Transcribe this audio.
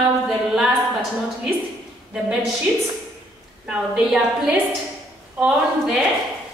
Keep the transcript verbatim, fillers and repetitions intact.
Have the last but not least, the bed sheets. Now they are placed on the